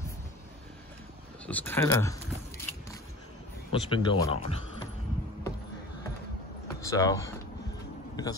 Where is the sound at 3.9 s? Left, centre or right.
Centre.